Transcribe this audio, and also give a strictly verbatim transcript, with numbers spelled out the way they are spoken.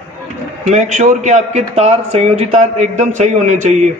Make sure कि आपके तार, संयोजी तार एकदम सही होने चाहिए।